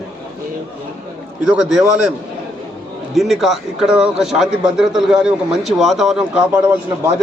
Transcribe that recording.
ఇది ఒక దేవాలయం. దీన్ని ఇక్కడ ఒక శాంతి భద్రతలు కానీ ఒక మంచి వాతావరణం కాపాడవలసిన బాధ్యత.